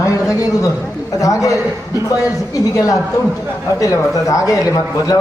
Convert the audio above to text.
ನಾ ಹೇಳ್ದಾಗೆ ಇರುವುದು ಅದು. ಅದು ಹಾಗೆ. ನಿಮ್ಮ ಬಾಯಲ್ಲಿ ಸಿಕ್ಕಿ ಹೀಗೆಲ್ಲ ಆಗ್ತಾ ಉಂಟು. ಅಡ್ಡಿಲ್ಲ, ಮತ್ತೆ ಅದು ಹಾಗೆ ಇರಲಿ, ಮತ್ತೆ ಬದಲಾವಣೆ.